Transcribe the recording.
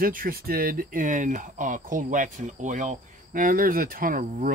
Interested in cold wax and oil. Now there's a ton of